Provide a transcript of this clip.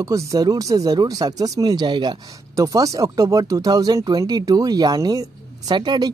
को ज़रूर से ज़रूर सक्सेस मिल जाएगा। तो 1 अक्टूबर 2022 यानी सैटरडे।